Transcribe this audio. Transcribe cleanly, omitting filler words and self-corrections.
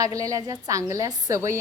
लागलेल्या ज्या चांगल्या सवयी.